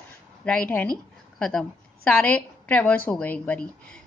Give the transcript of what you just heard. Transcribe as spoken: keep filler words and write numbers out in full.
Right है नहीं, ख़त्म, सारे ट्रेवर्स हो गए एक बारी।